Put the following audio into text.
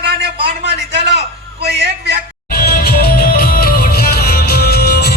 બાણમાં લીધેલો કોઈ એક વ્યક્તિ.